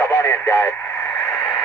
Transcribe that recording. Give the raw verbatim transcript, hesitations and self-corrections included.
Come on in, guys.